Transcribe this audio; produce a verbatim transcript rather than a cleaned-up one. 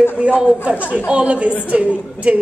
We all, virtually all of us do, do.